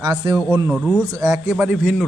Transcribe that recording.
আছে অন্য রুলস, একেবারে ভিন্ন।